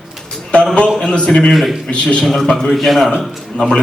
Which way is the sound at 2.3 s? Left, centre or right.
Centre.